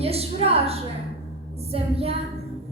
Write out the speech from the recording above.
Ж враже, земля.